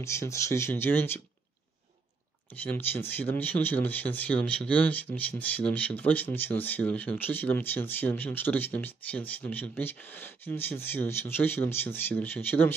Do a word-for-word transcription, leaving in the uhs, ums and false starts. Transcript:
Tysięcy sześćdziesiąt dziewięć, siedem tysięcy siedemdziesiąt, siedem tysięcy siedemdziesiąt jeden, siedem tysięcy siedemdziesiąt dwa, siedem tysięcy siedemdziesiąt trzy, siedem tysięcy siedemdziesiąt cztery, siedem tysięcy siedemdziesiąt pięć, siedem tysięcy siedemdziesiąt sześć, siedem tysięcy siedemdziesiąt siedem.